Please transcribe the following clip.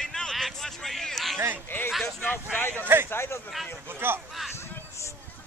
Hey, there's no offside on the side of the field. Look up.